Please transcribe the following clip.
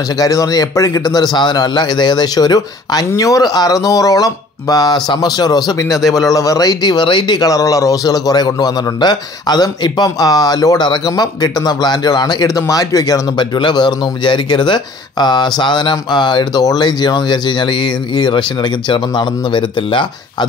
പക്ഷേ കാര്യം എന്ന് പറഞ്ഞാൽ എപ്പോഴും കിട്ടുന്നൊരു സാധനമല്ല ഇത്. ഏകദേശം ഒരു 500-600ഓളം summer snow rose, പിന്നെ അതേപോലെയുള്ള വെറൈറ്റി വെറൈറ്റി കളറുള്ള റോസുകൾ കുറേ കൊണ്ടുവന്നിട്ടുണ്ട്. അതും ഇപ്പം ലോഡ് ഇറക്കുമ്പം കിട്ടുന്ന പ്ലാന്റുകളാണ്. എടുത്ത് മാറ്റി വയ്ക്കാനൊന്നും പറ്റില്ല, വേറൊന്നും വിചാരിക്കരുത്. സാധനം എടുത്ത് ഓൺലൈൻ ചെയ്യണമെന്ന് വിചാരിച്ചു കഴിഞ്ഞാൽ ഈ റഷ്യനിടയ്ക്ക് ചിലപ്പം നടന്ന് വരത്തില്ല. അത്.